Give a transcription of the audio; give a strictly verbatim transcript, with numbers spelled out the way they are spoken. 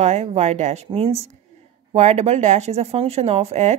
Y, y dash, means y double dash is a function of x.